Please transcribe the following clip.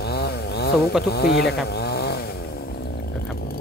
สูงกว่าทุกปีเลยครับ นะครับ